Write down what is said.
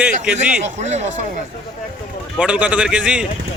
KG? পটল কত করে কেজি?